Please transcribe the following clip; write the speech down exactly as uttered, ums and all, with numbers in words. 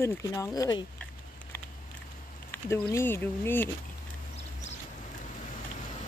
ขึ้นพี่น้องเอ้ย ดูนี่ดูนี่